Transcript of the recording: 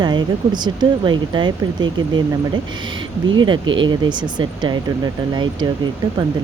ചായയൊക്കെ കുടിച്ചിട്ട് വൈകിട്ടായപ്പോഴത്തേക്ക് എന്ത് ചെയ്യും, നമ്മുടെ വീടൊക്കെ ഏകദേശം സെറ്റായിട്ടുണ്ട് കേട്ടോ. ലൈറ്റൊക്കെ ഇട്ട് പന്തൽ.